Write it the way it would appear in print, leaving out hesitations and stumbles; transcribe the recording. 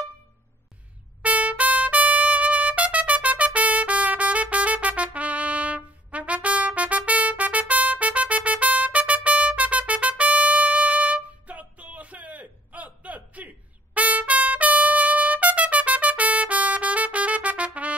かっ飛ばせあたち。